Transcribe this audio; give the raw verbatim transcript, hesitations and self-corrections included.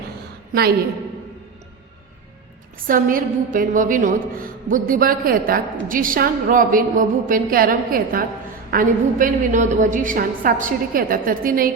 नाही आहे. समीर, भूपेन व विनोद बुद्धिबळ खेळतात. जिशान, रॉबिन व भूपेन कॅरम खेळतात आणि भूपेन, विनोद व जिशान सापशिडी खेळतात. तर तीनही.